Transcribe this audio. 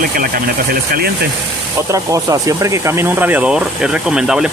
Que la camioneta se les caliente. Otra cosa, siempre que cambien un radiador es recomendable.